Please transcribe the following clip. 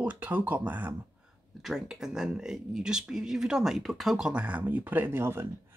Coke on the ham, the drink, and then if you've done that, you put Coke on the ham and you put it in the oven.